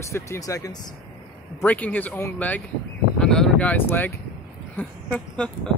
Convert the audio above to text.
15 seconds. Breaking his own leg on the other guy's leg.